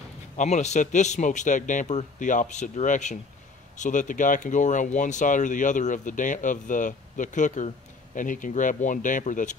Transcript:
I'm going to set this smokestack damper the opposite direction so that the guy can go around one side or the other of the cooker, and he can grab one damper that's